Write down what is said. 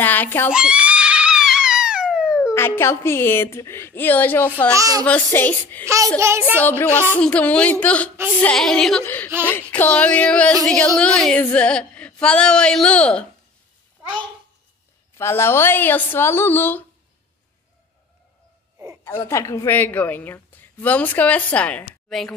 Aqui é o Pietro e hoje eu vou falar com vocês sobre um assunto muito sério com a minha irmãzinha Luísa. Fala oi, Lu! Oi. Fala oi, eu sou a Lulu. Ela tá com vergonha. Vamos começar. Vem com